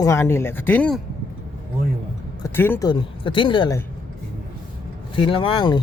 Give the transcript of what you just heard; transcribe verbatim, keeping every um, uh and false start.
งานนี่แหละกฐิน โอ้ยว่ะ กฐินตัวนี้กฐินหรืออะไร กฐินละมั้งนี่